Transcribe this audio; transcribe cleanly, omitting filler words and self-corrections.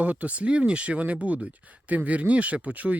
Багатослівніші вони будуть, тим вірніше почує.